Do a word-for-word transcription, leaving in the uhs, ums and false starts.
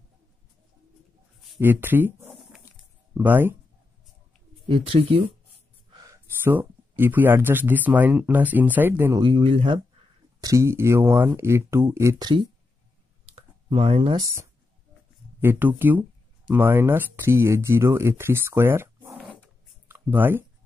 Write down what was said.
A three by A three cube. So if we adjust this minus inside, then we will have three A one A two A three minus A two cube minus three A zero A three square by.